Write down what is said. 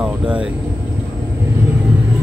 All day.